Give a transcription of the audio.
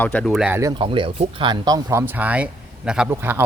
เราจะดูแลเรื่องของเหลวทุกคันต้องพร้อมใช้นะครับ ลูกค้าเอา